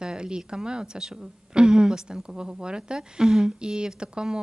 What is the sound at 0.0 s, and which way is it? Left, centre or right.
A woman's voice, centre.